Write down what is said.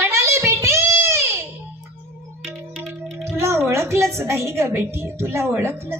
म्हणाले, बेटी, तुला ओळखलंच नाही ग बेटी, तुला ओळखलं.